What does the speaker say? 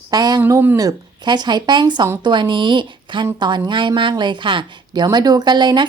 แป้งนุ่มหนึบ แค่ใช้แป้ง2ตัวนี้ ขั้นตอนง่ายมากเลยค่ะ เดี๋ยวมาดูกันเลยนะ